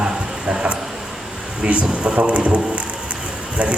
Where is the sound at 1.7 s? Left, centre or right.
Right.